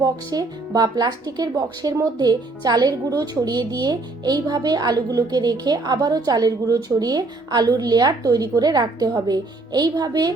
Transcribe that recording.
বক্সে বা প্লাস্টিকের বক্সের মধ্যে চালের গুঁড়ো ছড়িয়ে দিয়ে এইভাবে আলুগুলোকে রেখে আবারও চালের গুঁড়ো ছড়িয়ে আলুর লেয়ার তৈরি করে রাখতে হবে। এইভাবে।